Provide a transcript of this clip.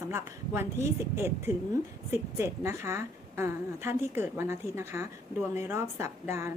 สำหรับวันที่ 11 ถึง 17 นะคะ ท่านที่เกิดวันอาทิตย์นะคะ ดวงในรอบสัปดาห์